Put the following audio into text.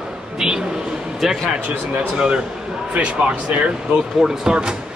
The deck hatches, and that's another fish box there, both port and starboard.